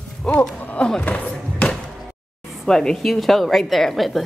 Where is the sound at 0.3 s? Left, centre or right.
Centre.